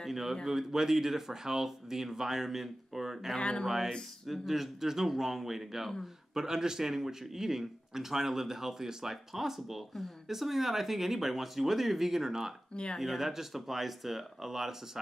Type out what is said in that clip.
You know, whether you did it for health, the environment, or animal rights, there's no wrong way to go. But understanding what you're eating and trying to live the healthiest life possible is something that I think anybody wants to do, whether you're vegan or not. You know, that just applies to a lot of society.